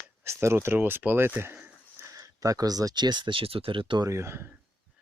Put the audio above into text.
Стару траву спалити, також зачистити ще цю територію.